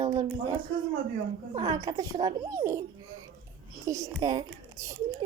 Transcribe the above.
Olabilir. Bana kızma diyorum, kızma. Arkadaş olabilir miyim? İşte düşündüm.